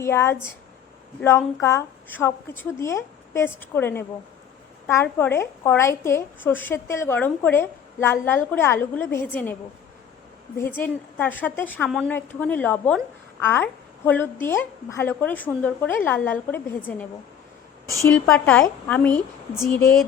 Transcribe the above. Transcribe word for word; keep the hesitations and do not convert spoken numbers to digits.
পেঁয়াজ, লঙ্কা সব কিছু দিয়ে পেস্ট করে নেব। তারপরে কড়াইতে সর্ষের তেল গরম করে লাল লাল করে আলুগুলো ভেজে নেব। ভেজে তার সাথে সামান্য একটুখানি লবণ আর হলুদ দিয়ে ভালো করে সুন্দর করে লাল লাল করে ভেজে নেব। শিলপাটায় আমি জিরে।